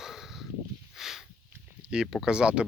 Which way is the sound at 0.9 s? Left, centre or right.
Centre.